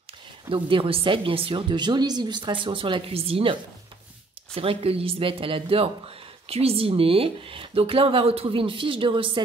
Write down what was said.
Donc des recettes, bien sûr, de jolies illustrations sur la cuisine. C'est vrai que Lisbeth, elle adore cuisiner. Donc là, on va retrouver une fiche de recette.